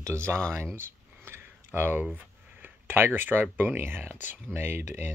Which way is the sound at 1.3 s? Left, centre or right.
Right.